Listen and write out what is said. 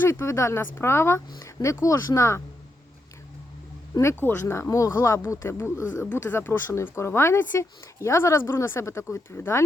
Відповідальна справа. Не кожна могла бути запрошеною в коровайниці. Я зараз беру на себе таку відповідальність.